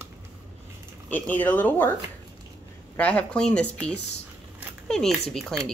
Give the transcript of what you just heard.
It needed a little work, but I have cleaned this piece. It needs to be cleaned